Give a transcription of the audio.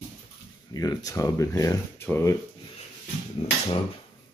You got a tub in here, toilet in the tub.